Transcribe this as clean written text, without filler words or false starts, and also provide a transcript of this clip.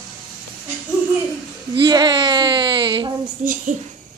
Yay!